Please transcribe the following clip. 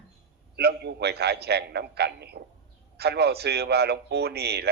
ลาวอยู่ห้วยขาแข้งนำกันนี่ คันเว้าซื่อว่าหลวงปู่นี่